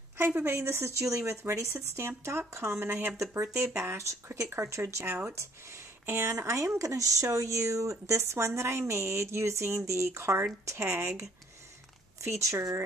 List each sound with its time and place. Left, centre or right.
0.4 s speech: right